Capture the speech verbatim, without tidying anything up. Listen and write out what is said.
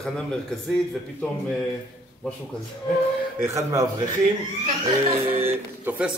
תחנה מרכזית ופתאום משהו כזה, אחד מהאברכים תופס.